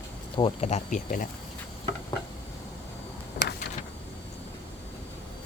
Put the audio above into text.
โทษกระดาษเปียกไปแล้ว